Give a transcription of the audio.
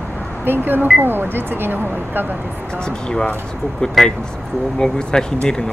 勉強の方、実技の方はいかがですか？実技はすごく大変です。もぐさひねるの。